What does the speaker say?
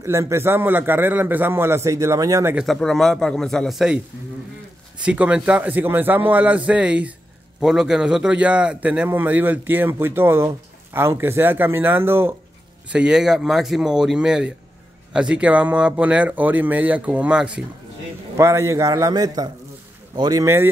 La carrera la empezamos a las 6 de la mañana, que está programada para comenzar a las 6. Si comenzamos a las 6, por lo que nosotros ya tenemos medido el tiempo y todo, aunque sea caminando, se llega máximo hora y media. Así que vamos a poner hora y media como máximo para llegar a la meta. Hora y media.